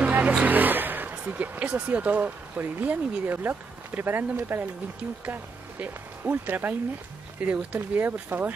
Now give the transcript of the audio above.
Un área silvestre. Así que eso ha sido todo por hoy día, mi videoblog, preparándome para los 21K de Ultra Paine. Si te gustó el video, por favor,